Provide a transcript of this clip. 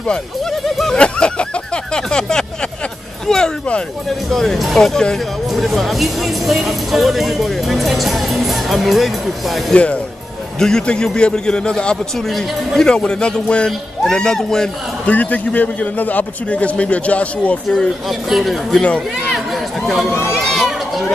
Everybody. I want everybody. You want everybody. I want everybody. Okay. I want everybody. I want everybody. I'm ready to fight. Yeah. Do you think you'll be able to get another opportunity, you know, with another win and another win? Do you think you'll be able to get another opportunity against maybe a Joshua or Fury? Absolutely. You know? Yeah, I can't.